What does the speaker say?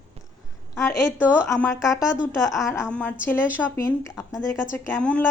আর এই তো আমার কাটা দুটা আর আমার ছেলের শপিং আপনাদের কাছে কেমন।